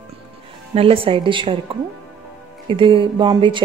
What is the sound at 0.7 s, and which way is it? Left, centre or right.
Speech, centre.